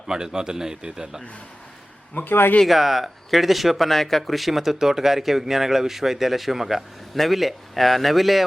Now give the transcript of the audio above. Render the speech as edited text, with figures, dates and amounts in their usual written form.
ಮಾಡಿದ್ದು ಮೊದಲನೇ ಇದು ಇದೆಲ್ಲ. ಮುಖ್ಯವಾಗಿ ಈಗ ಕೇಳಿದ ಶಿವಪ್ಪನಾಯಕ ಕೃಷಿ ಮತ್ತು ತೋಟಗಾರಿಕೆ ವಿಜ್ಞಾನಗಳ ವಿಶ್ವವಿದ್ಯಾಲಯ ಶಿವಮೊಗ್ಗ, ನವಿಲೆ.